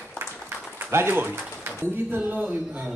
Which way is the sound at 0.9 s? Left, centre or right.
Right.